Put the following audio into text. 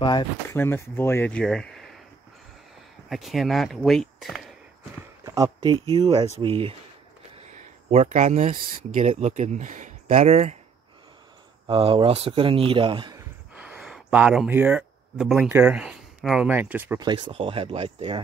Plymouth Voyager. I cannot wait to update you as we work on this, get it looking better. We're also going to need a bottom here, the blinker. Oh, we might just replace the whole headlight there.